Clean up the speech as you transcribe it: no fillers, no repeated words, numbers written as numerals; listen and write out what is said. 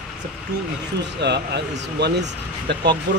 So two issues. One is the Kokborok.